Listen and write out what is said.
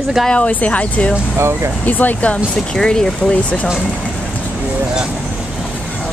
There's a guy I always say hi to. Oh, okay. He's like security or police or something. Yeah.